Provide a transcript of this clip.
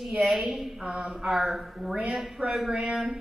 Our rent program.